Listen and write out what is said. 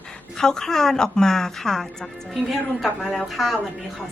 เขาคลานออกมาค่ะจากพิงเพรุมกลับมาแล้วค่ะ วันนี้ขอ